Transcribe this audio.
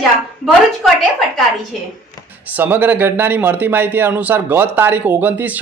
ભરૂચ કોર્ટે ફટકારી છે. સમગ્ર ઘટનાની મળતી માહિતી અનુસાર ગત તારીખ 29.